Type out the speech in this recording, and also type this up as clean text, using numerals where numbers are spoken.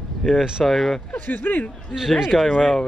Yeah, so she was really, she was going well.